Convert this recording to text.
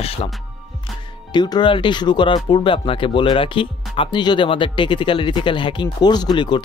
আসলাম। টিউটোরিয়ালটি শুরু করার পূর্বে আপনাকে বলে রাখি, আপনি যদি আমাদের টেকনিক্যাল ইথিক্যাল হ্যাকিং কোর্সগুলি করতে